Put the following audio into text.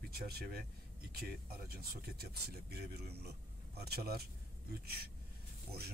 Bir çerçeve, 2. Aracın soket yapısıyla birebir uyumlu parçalar, 3. Orijinal.